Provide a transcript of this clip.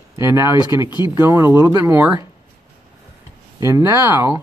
And now he's going to keep going a little bit more. And now